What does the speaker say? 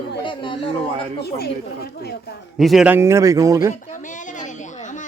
ഈ സൈഡ് അങ്ങനെ പോയിക്കണു മോൾക്ക്.